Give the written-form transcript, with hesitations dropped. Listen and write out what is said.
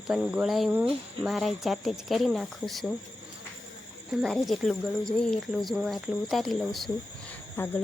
પણ ગોળાઈ હું મારા જાતે જ કરી નાખું છું. મારે જેટલું ગળું જોઈએ એટલું જ હું આટલું ઉતારી લઉં છું. આ ગળું.